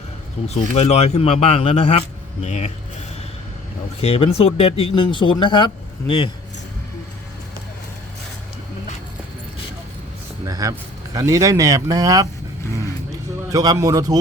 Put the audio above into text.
สูงๆลอยๆขึ้นมาบ้างแล้วนะครับนี่ โอเค เป็นสูตรเด็ดอีกหนึ่งสูตรนะครับ นี่ นะครับคันนี้ได้แหนบนะครับ โช้คอัพ monotube.